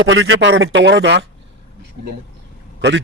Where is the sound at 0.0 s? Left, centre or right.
Right.